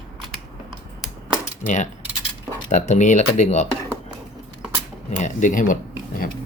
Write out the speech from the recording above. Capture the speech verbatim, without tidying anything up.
เนี่ย ตัดตรงนี้แล้วก็ดึงออก เนี่ยดึงให้หมดนะครับ